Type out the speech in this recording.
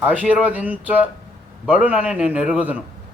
ఆశీర్వదించబడునని నేను ఎరుగుదును.